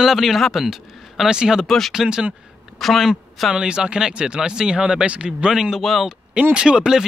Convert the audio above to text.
11 even happened. And I see how the Bush, Clinton crime families are connected, and I see how they're basically running the world into oblivion.